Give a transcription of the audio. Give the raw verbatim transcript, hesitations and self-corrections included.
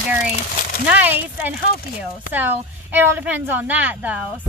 Very nice and help you. So it all depends on that though.